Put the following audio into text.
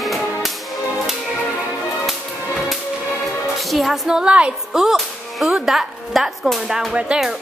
She has no lights. Ooh, ooh, that's going down right there.